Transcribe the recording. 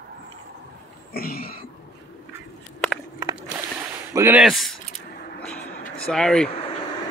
Look at this. Sorry.